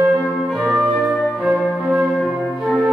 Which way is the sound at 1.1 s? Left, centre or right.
Centre.